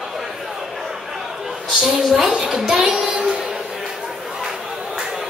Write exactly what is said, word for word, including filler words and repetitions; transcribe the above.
Shine bright like a diamond.